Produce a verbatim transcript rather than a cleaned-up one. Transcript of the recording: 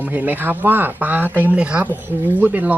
ผมเห็นไหมครับว่าปลาเต็มเลยครับโอ้โหเป็น